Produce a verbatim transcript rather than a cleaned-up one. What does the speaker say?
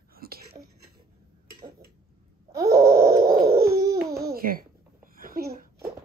Okay. Here.